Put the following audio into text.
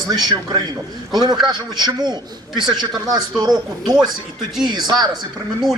Знищує Україну. Коли ми кажемо, чому після 2014 року досі, і тоді, і зараз, і при минулій